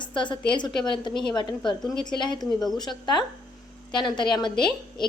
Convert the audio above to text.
मस्त असं तेल सुटेपर्यंत मी हे वाटण परतून घेतलेलं आहे, तुम्ही बघू शकता. त्यानंतर यामध्ये 1